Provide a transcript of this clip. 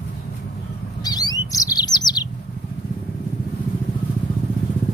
(no speech)